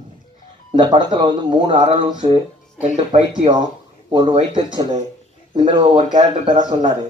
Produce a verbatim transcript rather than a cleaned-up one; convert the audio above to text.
இந்த படத்தில் வந்து மூணு அரலூசு, ரெண்டு பைத்தியம், ஒரு வயிற்றுச்சல், இந்த மாதிரி ஒவ்வொரு கேரக்டர் பேராக சொன்னார்.